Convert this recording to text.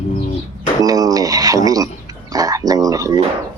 หนึ่งนี่ให้วิ่ง หนึ่งนี่ให้วิ่ง